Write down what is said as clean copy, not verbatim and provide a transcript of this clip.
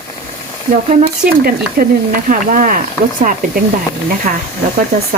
เดี๋ยวค่อยมาชิมกันอีกทีนึงนะคะ ว่ารสชาติเป็นจังไดนะคะ แล้วก็จะใส่